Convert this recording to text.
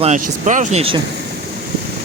Знаю, чи справжній, чи.